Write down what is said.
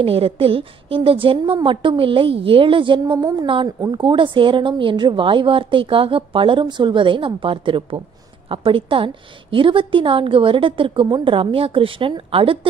நேரத்தில் இந்த ஜென்மம் மட்டுமில்லை, 7 ஜென்மமும் நான் உன் கூட சேரணும் என்று வாய் வார்த்தைக்காக பலரும் சொல்வதை நாம் பார்த்திருப்போம். அப்படித்தான் 24 வருடத்திற்கு முன் ரம்யா கிருஷ்ணன் அடுத்த